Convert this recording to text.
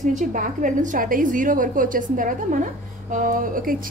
నుంచి బ్యాక్ వెళ్ళడం స్టార్ట్ అయ్యి 0 వరకు వచ్చేసిన తర్వాత మన ఒక.